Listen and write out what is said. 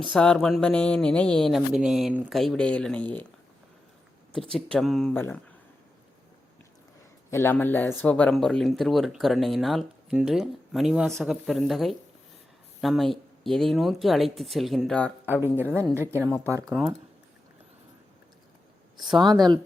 Sir பண்பனே நினையே நம்பினேன் கைவிடேலனையே. திருச்சிற்றம்பலம். எல்லாமல்ல சிவபரம்பொருளின் திருவருட்கருணையினால் இன்று மணிவாசகப் பெருந்தகை நம்மை எதை நோக்கி அழைத்து செல்கின்றார் அப்படிங்கிறத இன்றைக்கு நம்ம பார்க்கிறோம். சாதல்.